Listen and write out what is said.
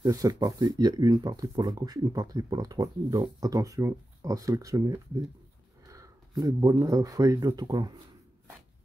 Et cette partie, il y a une partie pour la gauche, une partie pour la droite. Donc attention à sélectionner les bonnes feuilles d'autocollant.